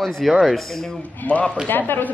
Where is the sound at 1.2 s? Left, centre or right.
Left.